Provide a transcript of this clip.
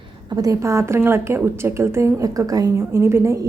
അപ്പോൾ ദേ പാത്രങ്ങളൊക്കെ ഉച്ചക്കലത്തെയും ഒക്കെ കഴിഞ്ഞു. ഇനി പിന്നെ.